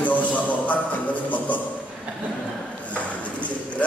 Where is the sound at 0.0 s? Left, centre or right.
Left.